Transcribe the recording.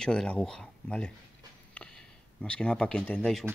De la aguja, ¿vale? Más que nada para que entendáis un